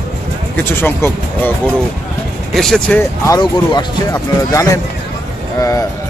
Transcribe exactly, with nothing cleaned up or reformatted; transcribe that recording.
কিছু সংখ্যক আহ, গরু এসেছে, আরও গরু আসছে। আপনারা জানেন। আহ,